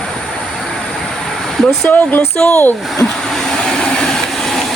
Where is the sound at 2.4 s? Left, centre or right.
Centre.